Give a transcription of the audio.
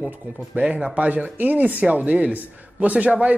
.com.br, na página inicial deles, você já vai